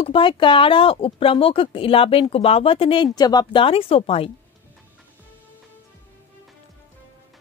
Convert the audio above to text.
ભાઈ કયાડા, ઉપપ્રમુખ ઇલાબેન કુબાવતને જવાબદારી સોંપાઈ.